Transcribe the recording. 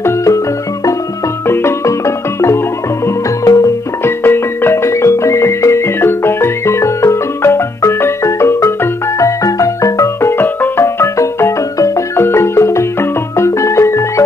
(no speech)